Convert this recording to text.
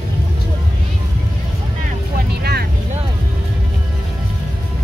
เอาน้ำขวดนี้ราดนี่เลย